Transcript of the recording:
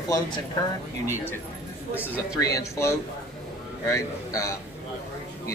Floats and current, you need to. This is a 3-inch float, right? You